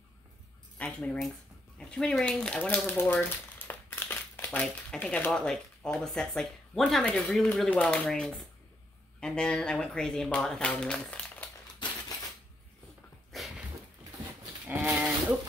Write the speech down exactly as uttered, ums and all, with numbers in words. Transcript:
I have too many rings. I have too many rings. I went overboard. Like, I think I bought, like, all the sets. Like, one time I did really, really well on rings, and then I went crazy and bought a thousand rings. And, oh,